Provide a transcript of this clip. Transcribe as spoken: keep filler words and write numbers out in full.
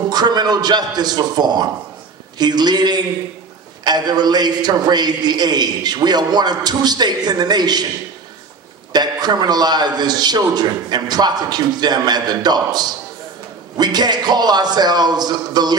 Criminal justice reform. He's leading as it relates to raise the age. We are one of two states in the nation that criminalizes children and prosecutes them as adults. We can't call ourselves the